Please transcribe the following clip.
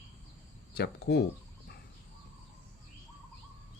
จับคู่